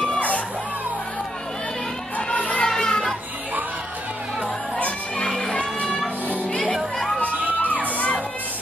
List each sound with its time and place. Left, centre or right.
2.1 s music: left
2.6 s music: centre
5.1 s music: centre